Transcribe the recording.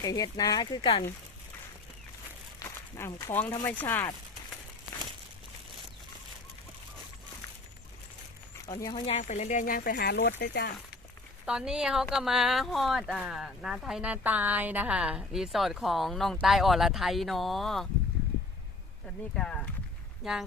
ก็เฮ็ดนาคือกัน น้ำคลองธรรมชาติ ตอนนี้เขาย่างไปเรื่อยๆย่างไปหารถเลยจ้า ตอนนี้เขาก็มาฮอดนาไทยนาตายนะคะรีสอร์ทของน้องตายอรไทยเนาะ ตอนนี้ก็ ย่าง